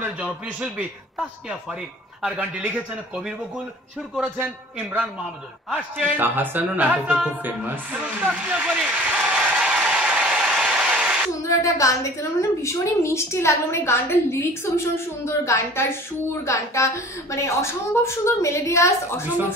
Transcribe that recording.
জনপ্রিয় শিল্পী তাসনিয়া ফারিন। আর গানটি লিখেছেন কবির বকুল, সুর করেছেন ইমরান মাহমুদুল। আসছেন তাহসানও নাটকে খুব ফেমাস। তাসনিয়া ফারিন। সুন্দর একটা গান দেখতে পেলাম, মানে ভীষণই মিষ্টি লাগলো, মানে গানটার লিরিক্সও ভীষণ সুন্দর, গানটার সুর, গানটা মানে অসম্ভব সুন্দর, মেলোডিয়াস, অসম্ভব।